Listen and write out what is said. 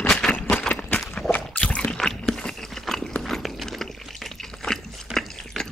(no speech)